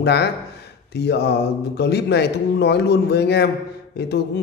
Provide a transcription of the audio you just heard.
Đá. Thì ở clip này tôi cũng nói luôn với anh em, thì tôi cũng.